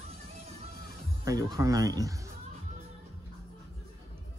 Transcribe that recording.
ไปอยู่ข้างใน